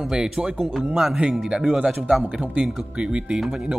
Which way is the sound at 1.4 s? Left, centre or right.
Centre.